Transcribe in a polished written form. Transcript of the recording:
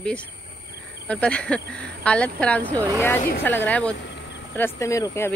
और पर हालत खराब सी हो रही है, अजीब सा लग रहा है बहुत। रास्ते में रुके अभी।